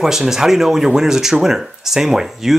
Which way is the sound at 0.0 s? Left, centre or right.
Centre.